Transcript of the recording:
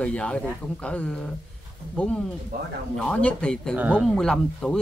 Người vợ thì cũng cỡ bốn, nhỏ nhất thì từ 45 tuổi.